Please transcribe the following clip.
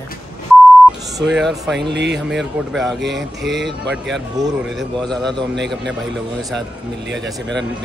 सो यार फाइनली हम एयरपोर्ट पे आ गए थे, बट यार बोर हो रहे थे बहुत ज़्यादा, तो हमने एक अपने भाई लोगों के साथ मिल लिया। जैसे मेरा।